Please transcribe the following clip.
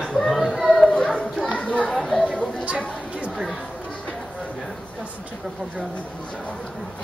Ќе го обидува, ќе го влече, ќе избега. Па си чука по глава.